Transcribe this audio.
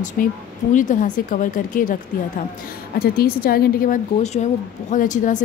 में पूरी तरह से कवर करके रख दिया था। अच्छा, 3 से 4 घंटे के बाद गोश्त जो है वो बहुत अच्छी तरह से।